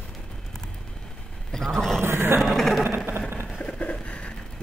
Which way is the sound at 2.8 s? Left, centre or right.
Right.